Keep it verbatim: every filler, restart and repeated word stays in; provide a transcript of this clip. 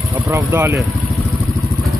Оправдали.